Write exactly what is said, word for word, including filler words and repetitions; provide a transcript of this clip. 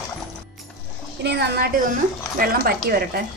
ഇനി നന്നായിട്ട് ഇതൊന്ന് വെള്ളം പറ്റി വരട്ടെ.